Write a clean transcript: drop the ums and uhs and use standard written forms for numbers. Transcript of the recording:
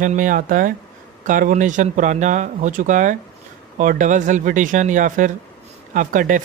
में आता है, कार्बोनेशन पुराना हो चुका है, और डबल सल्फेटेशन या फिर आपका